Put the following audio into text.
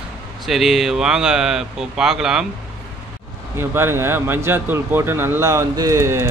சரி வாங்க இப்போ பார்க்கலாம். இங்கே பாருங்கள், மஞ்சாத்தூள் போட்டு நல்லா வந்து.